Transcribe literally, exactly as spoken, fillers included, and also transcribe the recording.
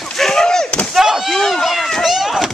No!